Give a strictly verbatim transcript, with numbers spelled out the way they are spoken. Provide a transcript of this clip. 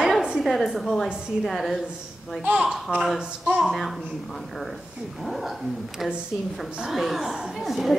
I don't see that as a whole. I see that as like the tallest mountain on Earth, as seen from space.